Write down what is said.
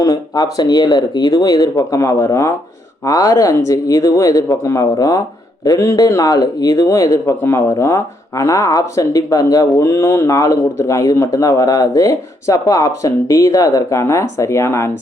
3 option ஏல இருக்குது, இதுவும் எதிர்பக்கமாக வரும். 6 5 இதுவும் எதிர்பக்கமாக வரும். 2 4 இதுவும் எதிர்பக்கமாக வரும். ஆனால் ஆப்ஷன் டி பாருங்க, 1 4 கொடுத்துருக்காங்க, இது மட்டும்தான் வராது. ஸோ அப்போ ஆப்ஷன் டி தான் அதற்கான சரியான ஆன்சர்.